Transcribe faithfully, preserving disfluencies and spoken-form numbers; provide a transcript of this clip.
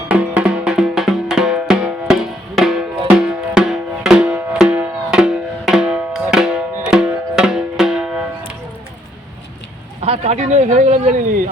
হ্যাঁ, কাটি নিয়ে ফেলে গেলাম জানিনি।